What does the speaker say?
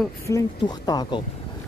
Flink toegetakeld.